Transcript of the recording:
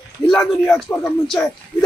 ఇల్లందు నియోజకవర్గం నుంచే.